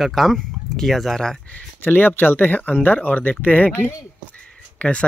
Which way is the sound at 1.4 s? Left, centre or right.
Left.